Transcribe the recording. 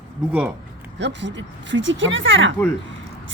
누가? 그 불 지키는 사람. 산불.